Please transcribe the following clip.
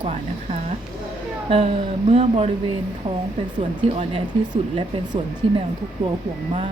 กว่านะคะ เมื่อบริเวณท้องเป็นส่วนที่อ่อนแอที่สุด และเป็นส่วนที่แมวทุกตัวห่วงมาก